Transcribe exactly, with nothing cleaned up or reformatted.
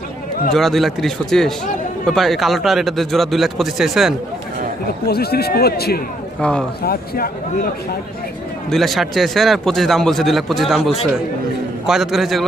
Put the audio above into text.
জোড়া দুই লাখ তিরিশ পঁচিশ। ওই কালোটা আর এটা জোড়া দুই লাখ পঁচিশ চাইছেন? পঁচিশ তিরিশ করছি। ও দুই লাখ ষাট। দুই লাখ ষাট চাইছেন আর পঁচিশ দাম বলছে, দুই লাখ পঁচিশ দাম বলছে। কয় দাঁত করে হয়েছে এগুলো?